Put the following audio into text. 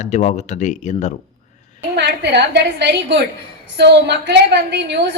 ಸಾಧ್ಯವಾಗುತ್ತದೆ ಎಂದರು. ಹೆಂಗ್ ಮಾಡ್ತೀರಾ, that is very good. So ಮಕ್ಕಳೇ ಬಂದು ನ್ಯೂಸ್.